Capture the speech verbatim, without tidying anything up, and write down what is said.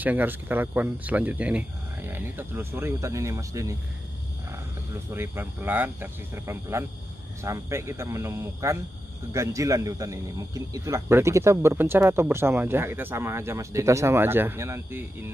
Yang harus kita lakukan selanjutnya ini? Nah, ya ini kita telusuri hutan ini, Mas Denny. Nah, kita telusuri pelan-pelan, kita telusuri pelan-pelan sampai kita menemukan keganjilan di hutan ini. Mungkin itulah. Berarti kita berpencar atau bersama aja? Ya, kita sama aja, Mas Denny. Kita sama aja. Takutnya nanti ini.